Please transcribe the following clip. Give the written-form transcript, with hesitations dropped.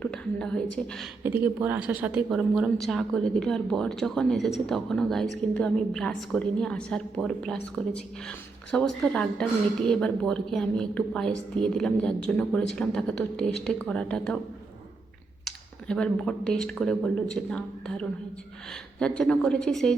ঠান্ডা হয়েছে। এদিকে বর আসার সাথে গরম গরম চা করে দিল। আর বর যখন এসেছে তখনও গাইস কিন্তু আমি ব্রাশ করিনি, আসার পর ব্রাশ করেছি। সমস্ত রাগ টাগ মিটিয়ে এবার বরকে আমি একটু পায়েস দিয়ে দিলাম, যার জন্য করেছিলাম, তাকে তো টেস্টে করাটা তো। এবার বর টেস্ট করে বললো যে না, দারুণ হয়েছে, যার জন্য করেছি সেই।